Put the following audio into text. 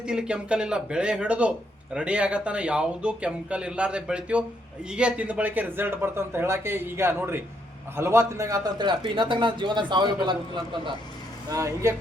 ಇಲ್ಲಿ ಕೆಮಿಕಲ್ ಇಲ್ಲ. ಬೆಳೆ ಹಿಡಿದು ರೆಡಿ ಆಗತನ ಯಾವುದು ಕೆಮಿಕಲ್ ಇರ್ಲಾರ್ದೆ ಬೆಳಿತೀವಿ. ಈಗೇ ತಿಂದ ಬಳಕೆ ರಿಸಲ್ಟ್ ಬರ್ತಂತ ಹೇಳಕ್ಕೆ ಈಗ ನೋಡ್ರಿ, ಹಲ್ವಾ ತಿಂದಂಗ ಆತ ಅಂತೇಳಿ ಅಪ್ಪಿ ಇನ್ನತಂಗ ನಾನು ಜೀವನ ಸಾವಯವ ಬೆಲ್ಲ ಗೊತ್ತಿಲ್ಲ ಅಂತಂದ. ಹಿಂಗೆ.